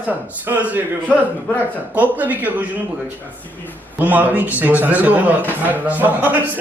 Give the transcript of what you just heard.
Bırakacaksın. Söz veriyorum. Söz mü? Bırakacaksın. Kokla bir kere ucunu bırak. Bu abi 2.80 Gözleri doldu artık sinirlendim.